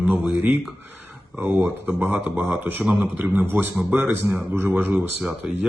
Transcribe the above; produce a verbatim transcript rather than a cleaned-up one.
Новий рік. От, та багато-багато. Що нам не потрібно восьме березня, дуже важливе свято. Я